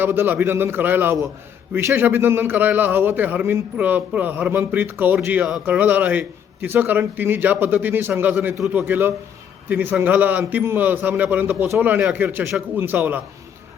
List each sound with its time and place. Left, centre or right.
0.0 s a man's voice: right
1.8 s speech: right
2.0 s a man's voice: right